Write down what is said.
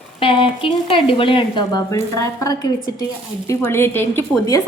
Packing ഒക്കെ അടിപൊളിയാണ് കേട്ടോ. ബബിൾ റാപ്പറൊക്കെ വെച്ചിട്ട് അടിപൊളിയായിട്ട് എനിക്ക് പുതിയ.